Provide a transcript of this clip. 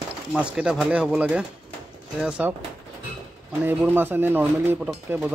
মাছকেইটা ভালেই হ'ব লাগে। এয়া চাওক, মানে এইবোৰ মাছ এনেই নৰ্মেলি পটককৈ বজাৰত।